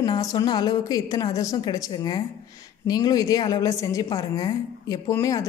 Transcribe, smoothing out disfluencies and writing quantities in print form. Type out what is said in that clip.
நான் சொன்ன அளவுக்கு இத்தனை அதிரசம் கிடச்சிருங்க. நீங்களும் இதே அளவில் செஞ்சு பாருங்கள். எப்போவுமே.